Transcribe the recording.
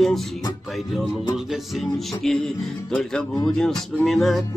Пенсию пойдем лузгать семечки, только будем вспоминать.